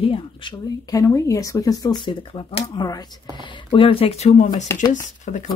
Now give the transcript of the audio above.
Here, actually. Can we? Yes, we can still see the collective. All right. We're going to take two more messages for the collective.